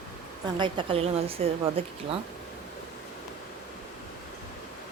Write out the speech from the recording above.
வெங்காயம் தக்காளியெல்லாம் நல்லா வதக்கிக்கலாம்.